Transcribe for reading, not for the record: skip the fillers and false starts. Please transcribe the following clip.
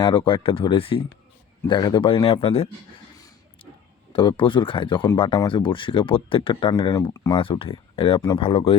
আরও কয়েকটা ধরেছি, দেখাতে পারিনি আপনাদের। তবে প্রচুর খায় যখন বাটা মাছের বড়শিকে প্রত্যেকটা টানে টানে মাছ উঠে। এটা আপনার ভালো করে।